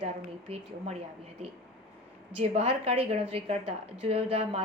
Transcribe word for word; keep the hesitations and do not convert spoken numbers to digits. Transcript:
દારૂની પેટીઓ મળી આવી હતી, જે બહાર કાઢી ગણતરી કરતા જુદા જુદા.